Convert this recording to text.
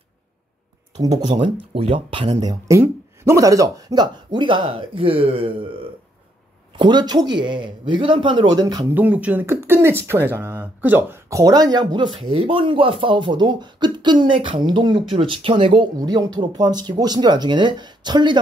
동북구성은 오히려 반한대요. 엥? 너무 다르죠? 그러니까 우리가 고려 초기에 외교담판으로 얻은 강동육주는 끝끝내 지켜내잖아. 그죠? 거란이랑 무려 3번과 싸워서도 끝끝내 강동육주를 지켜내고 우리 영토로 포함시키고 심지어 나중에는 천리당